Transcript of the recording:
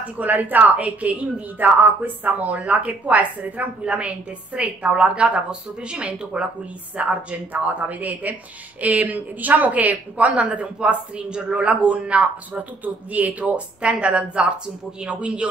Particolarità è che in vita ha questa molla che può essere tranquillamente stretta o allargata a vostro piacimento con la coulisse argentata, vedete? E diciamo che quando andate un po' a stringerlo, la gonna, soprattutto dietro, tende ad alzarsi un pochino, quindi io